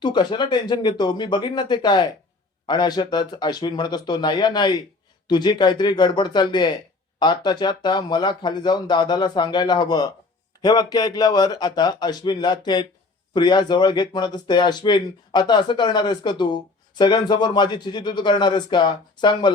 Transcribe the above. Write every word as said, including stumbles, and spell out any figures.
तू कशाला टेन्शन घेतो, मी बघीन ना ते काय. आणि अशातच अश्विन म्हणत असतो, नाही हा नाही, तुझी काहीतरी गडबड चालली आहे, आत्ताच्या आत्ता मला खाली जाऊन दादाला सांगायला हवं. हे वाक्य ऐकल्यावर आता अश्विनला थेट प्रिया जवळ घेत म्हणत असते, अश्विन आता असं करणार आहेस का तू? सगळ्यांसमोर माझी छिची तू करणार आहेस का, सांग मला.